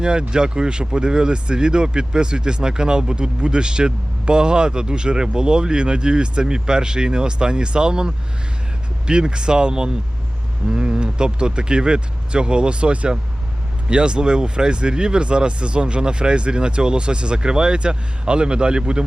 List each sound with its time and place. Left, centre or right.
0.0 s speech: right